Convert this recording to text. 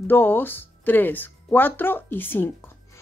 2, 3, 4 y 5.